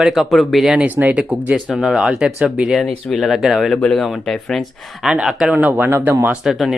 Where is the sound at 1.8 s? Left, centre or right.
Centre.